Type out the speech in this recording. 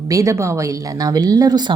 ಭೇದ ಭಾವ ಇಲ್ಲ, ನಾವೆಲ್ಲರೂ.